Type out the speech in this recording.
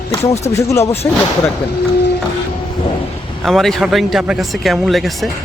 এই সমস্ত বিষয়গুলো অবশ্যই লক্ষ্য রাখবেন। আমার এই শাটারিংটা আপনার কাছে কেমন লেগেছে?